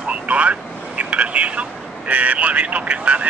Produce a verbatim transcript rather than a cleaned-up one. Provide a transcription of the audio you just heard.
Puntual y preciso. Eh, hemos visto que están